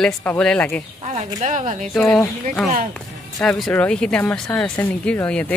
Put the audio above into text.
পাবলৈ লাগে। তো তাৰপিছত ৰ, এইখিনি আমাৰ ছাৰ আছে নেকি, ৰ ইয়াতে।